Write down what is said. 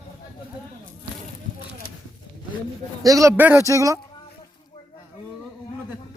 এগুলো বেড হচ্ছে এগুলো।